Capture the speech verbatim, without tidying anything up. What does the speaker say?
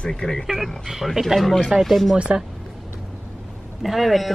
Se cree que está hermosa. ¿Cuál es tu Está hermosa, problema? Está hermosa. Déjame verte.